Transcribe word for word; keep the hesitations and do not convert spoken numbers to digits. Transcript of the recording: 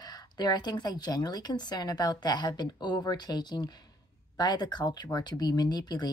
There are things I genuinely concern about that have been overtaken by the culture war to be manipulated.